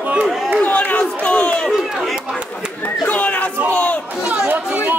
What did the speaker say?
Go on, Aspo! Go on, Aspo!